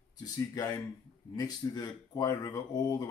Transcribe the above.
To see game next to the Khwai River all the